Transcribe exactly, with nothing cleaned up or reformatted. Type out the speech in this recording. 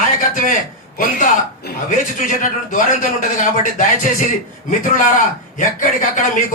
నాయకత్వమే కొంత వేచి చూసేటటువంటి ధోరణితో ఉంటది. కాబట్టి దయచేసి మిత్రులారా, ఎక్కడికక్కడ మీకు.